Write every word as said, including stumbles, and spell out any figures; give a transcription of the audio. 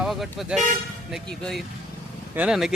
પાવાગઢ પર જાય નક્કી કરી હેને નક્કી.